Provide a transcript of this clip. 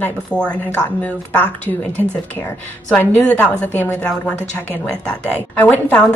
Night before and had gotten moved back to intensive care. So I knew that that was a family that I would want to check in with that day. I went and found